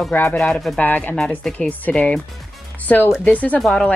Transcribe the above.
I'll grab it out of a bag, and that is the case today. So this is a bottle.